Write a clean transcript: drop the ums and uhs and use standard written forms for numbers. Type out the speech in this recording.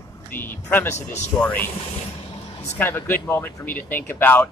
The premise of this story. It's kind of a good moment for me to think about.